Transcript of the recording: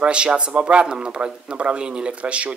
Вращаться в обратном направлении электросчетчика.